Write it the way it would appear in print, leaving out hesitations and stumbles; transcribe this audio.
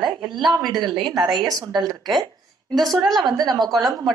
எல்லா வீடுகள்லையும் நிறைய சுண்டல் இருக்கு. இந்த சுண்டலை வந்து நம்ம குழம்பு.